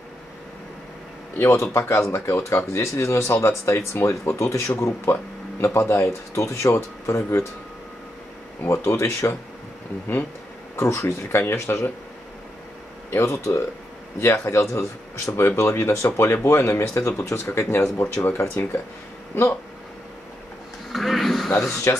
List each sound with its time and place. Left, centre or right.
1.4 s a man's voice: left
8.6 s speech: left
10.8 s speech: left
13.1 s speech: left
16.4 s speech: left
20.9 s a sound: centre
21.9 s speech: left